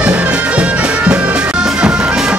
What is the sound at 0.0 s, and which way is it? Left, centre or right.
Music, right.